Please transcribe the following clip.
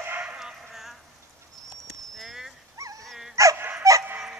Get off of that. There, there, there.